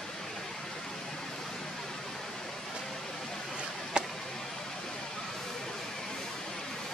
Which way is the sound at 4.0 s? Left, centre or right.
Right.